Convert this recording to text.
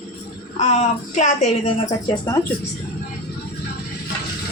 Cloth ఏ విధంగా cut చేస్తానో చూపిస్తాను.